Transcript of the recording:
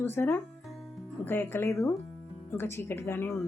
చూసారా, ఇంకా ఎక్కలేదు, ఇంకా చీకటిగానే ఉంది.